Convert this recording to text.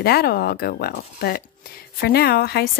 That'll all go well. But for now, HISA